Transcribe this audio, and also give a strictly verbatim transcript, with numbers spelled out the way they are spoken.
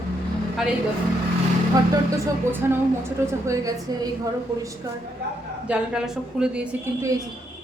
আর এই দেখো, ঘরটর তো সব গোছানো, মোছা টোছা হয়ে গেছে, এই ঘরও পরিষ্কার, জানলা টালা সব খুলে দিয়েছি, কিন্তু এই।